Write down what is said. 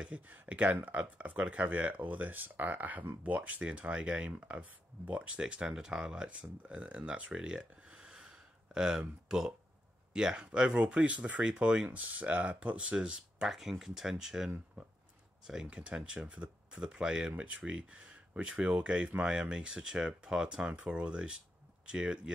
Again, I've got to caveat all this. I haven't watched the entire game. I've watched the extended highlights, and that's really it. But yeah, overall, pleased for the 3 points. Puts us back in contention. Say in contention for the play-in, which we all gave Miami such a hard time for all those years.